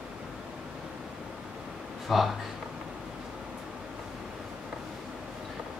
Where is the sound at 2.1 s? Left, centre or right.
Centre.